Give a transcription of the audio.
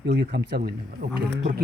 여기 감싸고 있는 거야. 오케이. 그렇게.